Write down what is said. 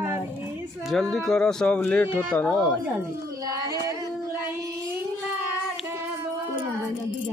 जल्दी करो, सब लेट होता ना।